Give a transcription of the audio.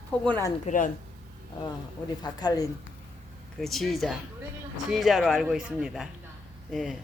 포근한 그런 우리 박칼린 그 지휘자로 알고 있습니다. 예.